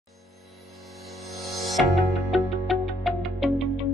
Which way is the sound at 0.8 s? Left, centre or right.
Centre.